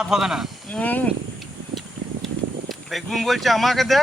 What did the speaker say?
হবে না। বেগুন বলছে আমাকে দেখ।